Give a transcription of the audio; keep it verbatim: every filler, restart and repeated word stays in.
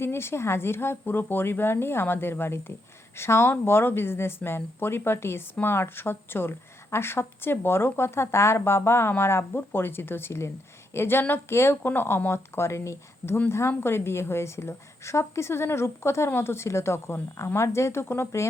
দিন এসে হাজির হয় পুরো পরিবার নিয়ে আমাদের বাড়িতে। শাওন বড় বিজনেসম্যান, পরিপাটি, স্মার্ট, সচ্ছল, আর সবচেয়ে বড় কথা তার বাবা আমার আব্বুর পরিচিত ছিলেন। এজন্য কেউ কোনো অমত করেনি। ধুমধাম করে বিয়ে হয়েছিল। সব কিছু যেন রূপকথার মতো ছিল তখন। আমার যেহেতু কোনো প্রেম।